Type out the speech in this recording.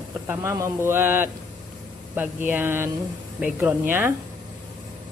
Pertama membuat bagian backgroundnya.